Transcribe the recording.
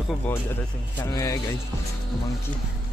बहुत ज़्यादा संख्या में है गाइस मंकी।